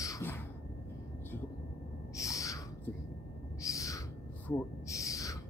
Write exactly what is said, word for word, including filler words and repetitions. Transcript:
Two, three, four.